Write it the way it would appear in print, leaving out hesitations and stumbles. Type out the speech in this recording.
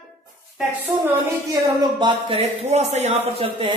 Taxonomy की अगर हम लोग बात करें, थोड़ा सा यहां पर चलते हैं।